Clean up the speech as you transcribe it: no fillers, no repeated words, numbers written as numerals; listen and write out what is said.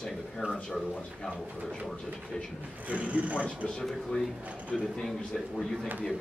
Saying the parents are the ones accountable for their children's education. So can you point specifically to the things that where you think the